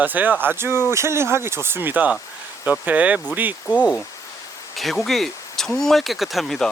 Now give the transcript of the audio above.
아세요? 아주 힐링하기 좋습니다. 옆에 물이 있고 계곡이 정말 깨끗합니다.